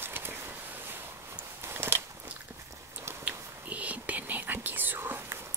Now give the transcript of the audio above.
Y tiene aquí su